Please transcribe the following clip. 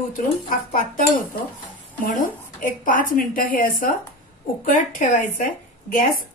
उतरून पाक पातळ होतो, म्हणून एक 5 मिनिटं हे असं उकळत ठेवायचंय. गॅस.